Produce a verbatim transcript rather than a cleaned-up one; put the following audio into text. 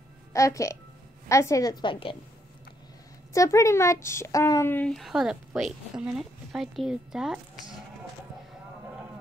Okay, I say that's about good. So pretty much, um, hold up, wait a minute. If I do that.